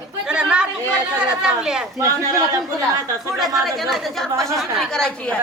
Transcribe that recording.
जरा नातू कर जरा चांगल्या. थोड्या करायच्या नाही तर 4-5 शिकणी करायची.